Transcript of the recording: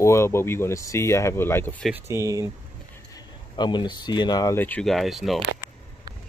Oil, but we're gonna see. I have like a 15. I'm gonna see and I'll let you guys know.